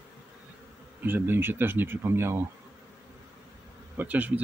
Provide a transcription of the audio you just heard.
Żeby im się też nie przypomniało. Chociaż widzę,